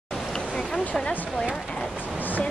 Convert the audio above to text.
I come to another square at San